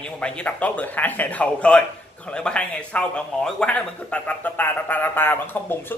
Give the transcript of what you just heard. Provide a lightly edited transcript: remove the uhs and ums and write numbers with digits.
Nhưng mà bạn chỉ tập tốt được 2 ngày đầu thôi, còn lại 3 ngày sau bạn mỏi quá, bạn cứ tập tập tập tập tập tập, bạn không bùng sức.